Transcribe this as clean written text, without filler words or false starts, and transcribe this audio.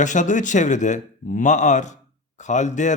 Yaşadığı çevrede maar, kaldera.